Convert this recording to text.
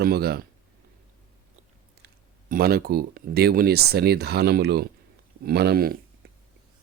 మనకు దేవుని సన్నిధానములో మనము.